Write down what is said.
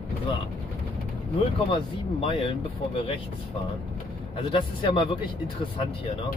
So, 0,7 Meilen, bevor wir rechts fahren. Also das ist ja mal wirklich interessant hier, ne?